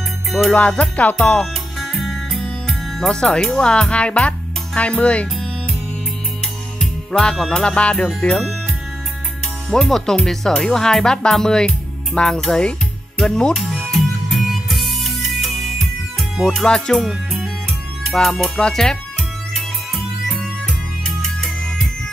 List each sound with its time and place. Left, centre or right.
0.5 s music: centre
1.8 s music: centre
2.9 s speech: centre
3.5 s music: centre
6.8 s music: centre
7.6 s music: left
9.7 s speech: centre
13.6 s music: centre
16.6 s music: centre
18.1 s speech: centre
19.5 s music: centre